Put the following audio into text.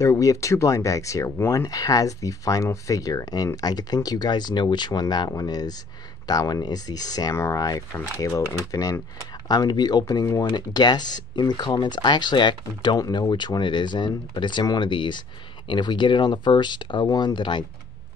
We have two blind bags here. One has the final figure, and I think you guys know which one that one is. That one is the Samurai from Halo Infinite. I'm going to be opening one. Guess in the comments. I don't know which one it is in, but it's in one of these. And if we get it on the first one, then I